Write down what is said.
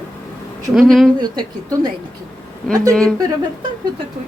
Щоб вони були отакі тоненькі. А тоді перевертати отаку.